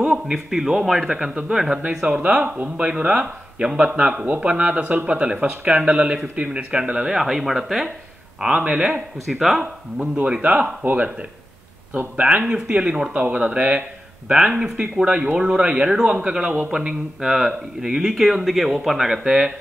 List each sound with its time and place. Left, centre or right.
0.3 s speech: centre
2.0 s a man's voice: right
7.2 s speech: centre
8.5 s a man's voice: right
9.2 s speech: centre
9.6 s a man's voice: right
12.2 s a man's voice: centre
13.1 s a man's voice: right; by 19.4 s centre